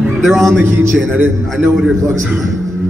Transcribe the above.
They're on the keychain. I know what earplugs are.